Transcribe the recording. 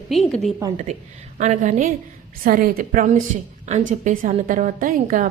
ఇంకా దీప అంటది. అనగానే సరే అయితే ప్రామిస్ చెయ్యి అని చెప్పేసి అన్న తర్వాత ఇంకా.